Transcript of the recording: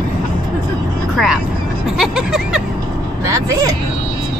Crap. That's it.